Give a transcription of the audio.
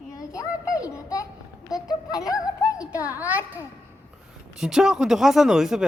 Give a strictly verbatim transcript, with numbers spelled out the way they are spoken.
여기 하나 있는데 이것도 바나나 있다. 진짜? 근데 화산은 어디서 배?